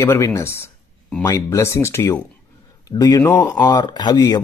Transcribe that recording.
Everwinners, my blessings to you. Do you know or have you